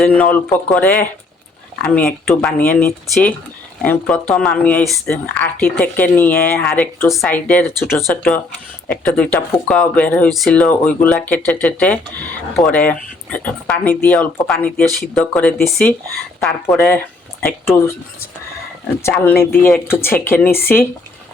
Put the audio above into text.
অল্প করে আমি একটু বানিয়ে নিচ্ছি। প্রথম আমি ওই আটি থেকে নিয়ে আর একটু সাইডের ছোটো ছোটো একটা দুইটা পোকাও বের হয়েছিল, ওইগুলা কেটে টেটে পরে পানি দিয়ে, অল্প পানি দিয়ে সিদ্ধ করে দিছি। তারপরে একটু চালনি দিয়ে একটু ছেঁকে নিছি।